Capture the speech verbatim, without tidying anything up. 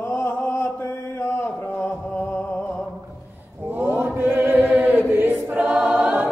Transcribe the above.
Багатий Авраам. Обід.